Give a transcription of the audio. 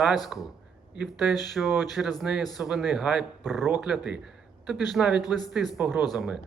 Аську і в те, що через неї совиний гай проклятий, тобі ж навіть листи з погрозами.